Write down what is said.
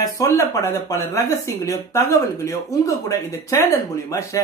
சொல்லப்படாத பல ரகசியங்களையும் தகவல்களையும் உங்க கூட இந்த சேனல் மூலியமா ஷேர்.